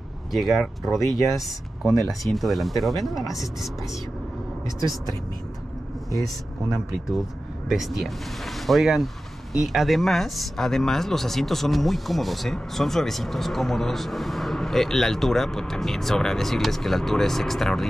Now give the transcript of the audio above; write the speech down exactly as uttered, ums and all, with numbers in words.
Llegar rodillas con el asiento delantero. Vean nada más este espacio. Esto es tremendo. Es una amplitud bestial. Oigan, y además, además los asientos son muy cómodos, ¿eh? Son suavecitos, cómodos. Eh, la altura, pues también sobra decirles que la altura es extraordinaria.